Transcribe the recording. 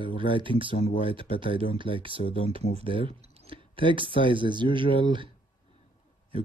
Writings on white, but I don't like, so don't move there. Text size as usual. You